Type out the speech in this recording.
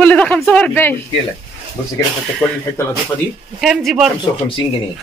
كل ده 45. مشكلة. بص كده ست كل الحتة اللطيفة دي. كام دي برضه؟ 55 جنيه.